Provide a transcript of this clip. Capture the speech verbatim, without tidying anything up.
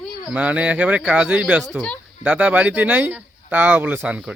মানে একেবারে কাজেই ব্যস্ত। দাদা বাড়িতে নাই, তাও বলে স্নান করে।